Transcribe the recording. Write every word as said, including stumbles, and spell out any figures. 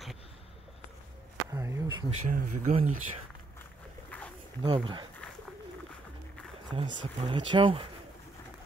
A już musiałem wygonić. Dobra. Ten se poleciał.